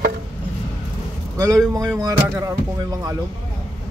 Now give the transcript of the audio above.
Galaw yung mga rocker arm kung may mga alog.